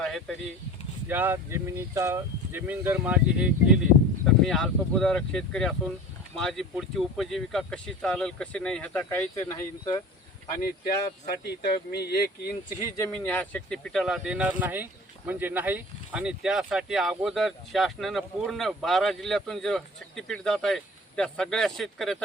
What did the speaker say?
आहे. तरी या जमिनीचा जमीन जर माझी हे गेली तर मी अल्पभूधारक शेतकरी असून माझी पुढची उपजीविका कशी चालेल, कशी नाही, ह्याचा काहीच नाही इंच. आणि त्यासाठी तर मी एक इंचही जमीन ह्या शक्तिपीठाला देणार नाही म्हणजे नाही. आणि त्यासाठी अगोदर शासनानं पूर्ण 12 जिल्ह्यातून जे शक्तिपीठ जात आहे त्या सगळ्या शेतकऱ्याचा.